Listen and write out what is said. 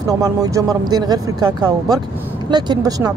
Normalement يجوا مرمدين غير في الكاكاو برك، لكن باش.